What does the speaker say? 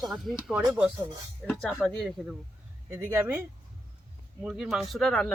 5 minute পরে বসাবো, এটা চাপা দিয়ে রেখে দেবো। এদিকে আমি মুরগির মাংসটা রান্না।